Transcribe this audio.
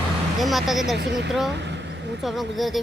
જય માતાજી દર્શક મિત્રો, હું છું આપણો ગુજરાતી.